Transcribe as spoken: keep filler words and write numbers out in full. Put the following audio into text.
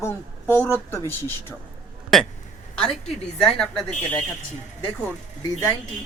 এবং পৌরত্ব বিশিষ্ট। আরেকটি ডিজাইন আপনাদেরকে দেখাচ্ছি, দেখুন ডিজাইনটি।